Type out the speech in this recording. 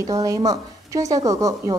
哆啦 A 梦，这小狗狗有。